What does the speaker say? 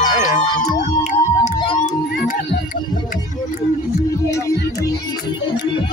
Ja, ja.